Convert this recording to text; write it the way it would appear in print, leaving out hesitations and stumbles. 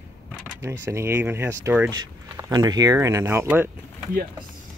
Nice, and he even has storage under here and an outlet. Yes.